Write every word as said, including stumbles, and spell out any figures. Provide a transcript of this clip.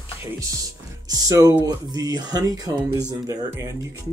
case. So the honeycomb is in there, and you can